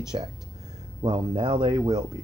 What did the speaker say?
Checked. Well, now they will be.